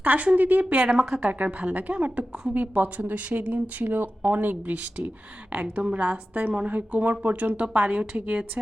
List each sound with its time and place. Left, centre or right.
0.0 s speech: right
0.9 s a woman's voice: centre
1.2 s speech: right